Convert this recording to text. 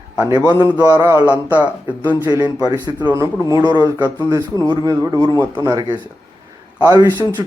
ఆ నిబంధన ద్వారా వాళ్ళంతా యుద్ధం చేయలేని పరిస్థితిలో ఉన్నప్పుడు మూడో రోజు కత్తులు తీసుకుని ఊరి మీద పడి ఊరు మొత్తం నరికేశారు. ఆ విషయం.